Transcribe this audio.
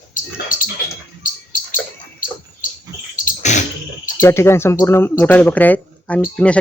या ठिकाणी संपूर्ण मोठाले बकऱ्या आहेत आणि पिण्यासाठी.